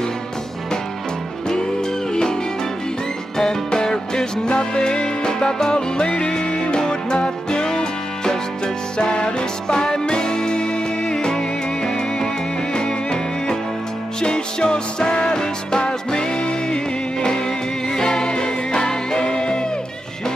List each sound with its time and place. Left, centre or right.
1.5 s music: centre
3.3 s music: centre